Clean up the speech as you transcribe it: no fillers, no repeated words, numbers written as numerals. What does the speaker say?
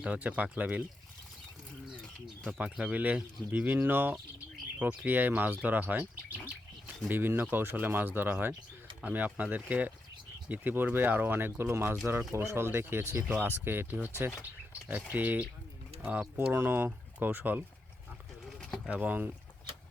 এটা হচ্ছে পাকলা বিল। তো পাকলা বিলে বিভিন্ন প্রক্রিয়ায় মাছ ধরা হয়, বিভিন্ন কৌশলে মাছ ধরা হয়। আমি আপনাদেরকে ইতিপূর্বে আরও অনেকগুলো মাছ ধরার কৌশল দেখিয়েছি। তো আজকে এটি হচ্ছে একটি পুরনো কৌশল এবং।